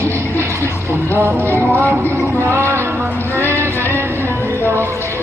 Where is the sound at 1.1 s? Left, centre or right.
Right.